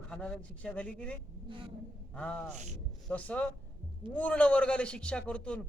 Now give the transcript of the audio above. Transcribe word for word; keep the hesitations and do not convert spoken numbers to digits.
खाणाऱ्याला शिक्षा झाली की नाही? हा, तसं पूर्ण वर्गाला शिक्षा करतो.